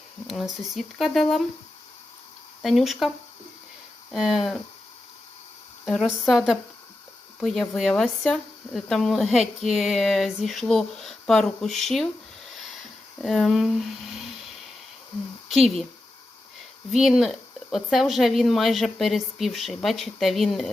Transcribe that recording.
Сусідка дала, Танюшка. Розсада появилася, там геть зійшло пару кущів. Ківі. Оце вже він майже переспівший. Бачите, він.